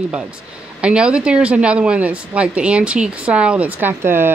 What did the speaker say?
Bugs. I know that there's another one that's like the antique style that's got the